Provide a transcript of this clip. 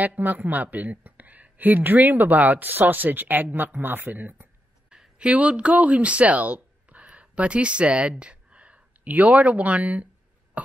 Egg McMuffin. He dreamed about sausage egg McMuffin. He would go himself, but he said, "You're the one.